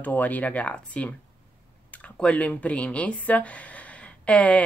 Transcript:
Ragazzi, quello in primis. E